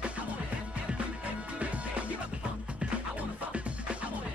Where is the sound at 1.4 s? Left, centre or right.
Right.